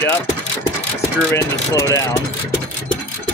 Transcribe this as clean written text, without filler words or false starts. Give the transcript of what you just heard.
Up, screw in to slow down.